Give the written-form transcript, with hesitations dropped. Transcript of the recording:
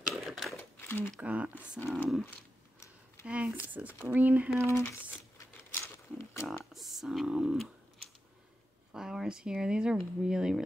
We've got some bags. This is greenhouse. We've got some flowers here. These are really, really